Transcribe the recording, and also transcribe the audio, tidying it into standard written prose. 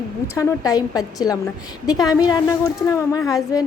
গুছানোর time পাচ্ছিলাম না। এদিকে আমি রান্না করছিলাম, আমার হাজব্যান্ড।